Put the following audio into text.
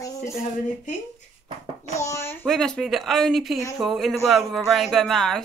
Did it have any pink? Yeah. We must be the only people in the world with a rainbow mouse.